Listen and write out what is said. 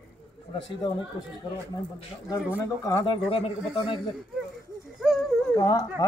थोड़ा सीधा होने की कोशिश करो, अपना ही बल लगाओ। दर्द होने दो। कहाँ दर्द हो रहा है मेरे को बताना एग्जैक्ट कहाँ?